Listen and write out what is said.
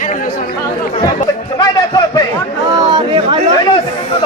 Kamai da thok pe.